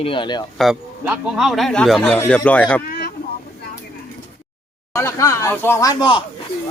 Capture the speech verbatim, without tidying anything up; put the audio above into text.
เนื้อแล้ว ครับ รักของเฮาได้ เหลื่อมแล้วเรียบร้อยครับ ราคาเอาสองพันบ่